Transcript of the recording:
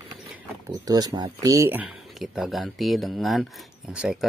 Putus, mati. Kita ganti dengan yang second.